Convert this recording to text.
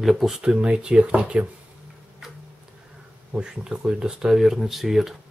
Для пустынной техники. Очень такой достоверный цвет.